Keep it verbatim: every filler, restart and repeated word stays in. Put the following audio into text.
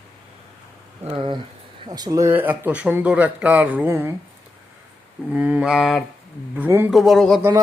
আহ, আসলে এত সুন্দর একটা রুম, আর রুম তো বড় কথা না।